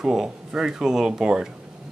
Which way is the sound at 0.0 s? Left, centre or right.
Centre.